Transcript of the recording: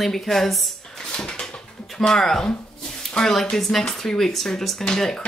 Because tomorrow, or like these next 3 weeks are just gonna be like